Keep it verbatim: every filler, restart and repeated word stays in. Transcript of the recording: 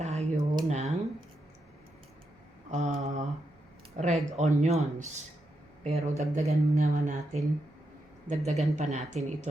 Tayo ng uh, red onions. Pero dagdagan naman natin, dagdagan pa natin ito.